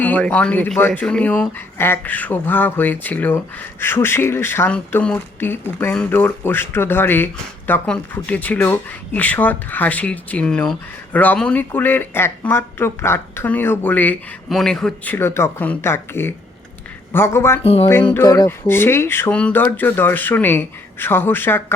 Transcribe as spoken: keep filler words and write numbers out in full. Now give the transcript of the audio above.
আবার একটু রেখে আসি। অনির্বচনীয় এক শোভা হয়েছিল। সুশীল শান্তমূর্তি উপেন্দ্রর ওষ্ঠধরে তখন ফুটেছিল ঈষৎ হাসির চিহ্ন। রমণীকুলের একমাত্র প্রার্থনীয় বলে মনে হচ্ছিল তখন তাকে। ভগবান উপেন্দ্রর নয়নতারা ফুল। সেই সৌন্দর্য দর্শনে সহসা।